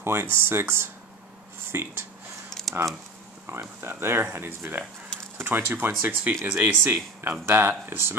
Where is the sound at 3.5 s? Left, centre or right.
Right.